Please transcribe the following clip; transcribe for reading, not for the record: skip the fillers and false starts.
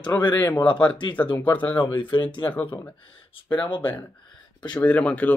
Troveremo la partita di un quarto alle nove di Fiorentina-Crotone. Speriamo bene. Poi ci vedremo anche domenica.